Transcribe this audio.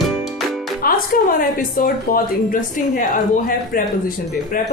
आज का हमारा एपिसोड बहुत इंटरेस्टिंग है और वो है प्रेपोजिशन पे।